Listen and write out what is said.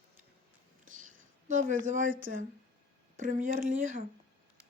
Добре, давайте. Прем'єр-ліга.